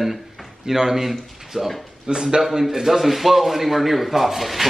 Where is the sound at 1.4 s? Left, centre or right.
Centre.